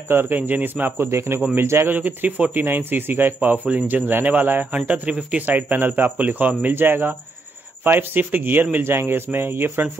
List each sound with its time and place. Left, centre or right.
0.1 s a man's voice: right
1.9 s a man's voice: right